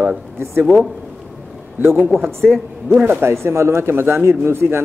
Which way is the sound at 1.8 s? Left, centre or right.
Right.